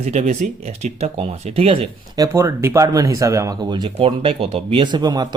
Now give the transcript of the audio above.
বেশি, এসটিরটা কম আছে, ঠিক আছে। এরপর ডিপার্টমেন্ট হিসাবে আমাকে বলছে কোনটায় কত। বিএসএফে মাত্র